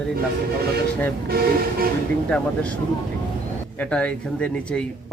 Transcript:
নাসির হাওলাদার সাহেব এই বিল্ডিংটা আমাদের শুরু থেকে এটা এখান দিয়ে নিচেই।